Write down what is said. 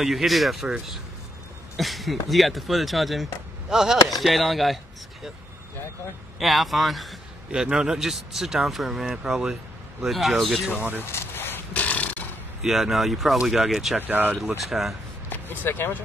You hit it at first. You got the footage, huh, Jimmy? Oh, hell yeah. Straight on, guy. Yep. Yeah, I'm fine. Yeah, no, just sit down for a minute, probably. Let Joe get some water. Yeah, no, you probably got to get checked out. It looks kind of... You see that camera?